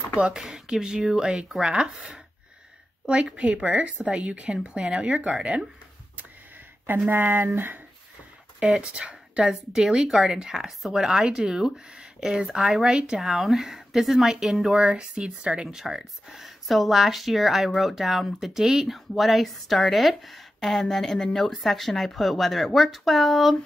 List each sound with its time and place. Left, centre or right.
0.1 s speech: centre
3.3 s speech: right
7.1 s speech: right
8.7 s speech: right
12.4 s speech: centre
12.9 s speech: centre
13.2 s speech: centre; by 15.7 s right
15.7 s speech: centre